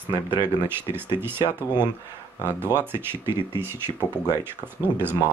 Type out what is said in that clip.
Snapdragon 410 он 24 тысячи попугайчиков, ну, без малого.